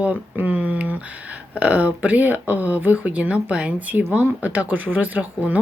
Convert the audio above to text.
При виході на пенсію вам також в розрахунок.